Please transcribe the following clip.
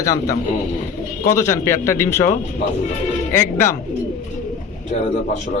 জানতাম। কত চান পেয়ারটা ডিম সহ? 5,000। একদম 4,500 টাকা।